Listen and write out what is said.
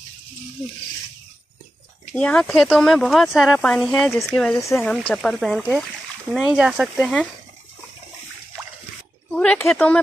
यहाँ खेतों में बहुत सारा पानी है, जिसकी वजह से हम चप्पल पहन के नहीं जा सकते हैं। पूरे खेतों में।